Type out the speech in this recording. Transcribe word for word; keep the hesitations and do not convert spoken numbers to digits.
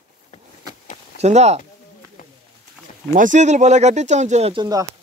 చందా మసీదులు భలే కట్టించాము చందా.